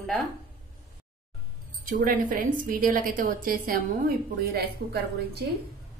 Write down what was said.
చూడండి ఫ్రెండ్స్, వీడియోలకైతే వచ్చేసాము. ఇప్పుడు ఈ రైస్ కుక్కర్ గురించి.